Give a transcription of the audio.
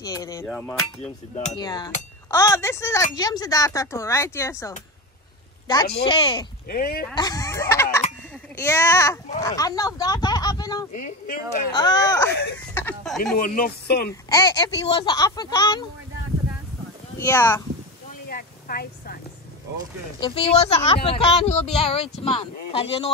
It. Yeah, man, James' daughter. Yeah. Oh, this is a James' daughter too, right here. So that's Shay. Eh? Wow. Yeah. Enough daughter up enough. Oh. You know enough son. Hey, if he was an African. More daughter than son. Yeah. He only got 5 sons. Okay. If he was an African, he would be a rich man. Because you know.